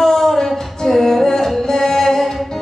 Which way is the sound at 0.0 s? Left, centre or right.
Centre.